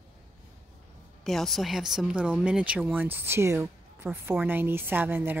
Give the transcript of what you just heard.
They also have some little miniature ones too for $4.97 that